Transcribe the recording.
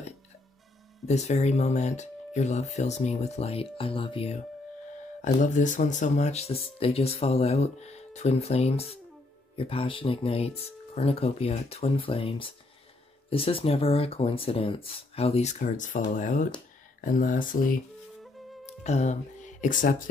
This very moment, your love fills me with light. I love you. I love this one so much. They just fall out. Twin flames, your passion ignites. Cornucopia, twin flames. This is never a coincidence how these cards fall out. And lastly, accept.